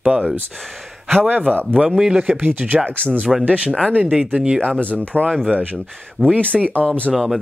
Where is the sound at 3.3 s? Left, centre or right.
Centre.